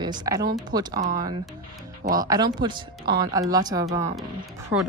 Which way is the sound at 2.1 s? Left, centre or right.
Centre.